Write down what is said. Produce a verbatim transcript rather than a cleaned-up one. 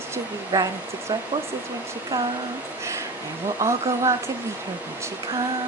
She'll be riding six white horses when she comes. And we'll all go out to meet her when she comes.